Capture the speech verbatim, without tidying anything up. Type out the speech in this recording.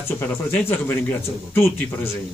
Per la presenza, come ringrazio tutti i presenti.